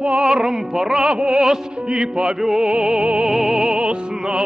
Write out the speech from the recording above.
Паром паровоз и повез на.